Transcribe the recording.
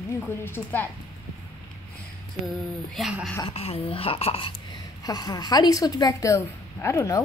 Because you're too fat. So, how do you switch back though? I don't know.